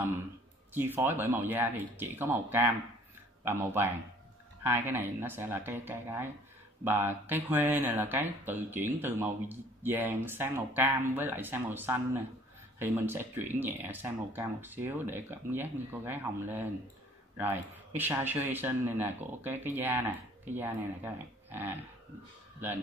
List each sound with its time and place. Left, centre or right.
0.7 s speech: centre